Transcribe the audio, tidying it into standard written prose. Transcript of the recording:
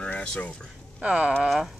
Her ass over. Aww.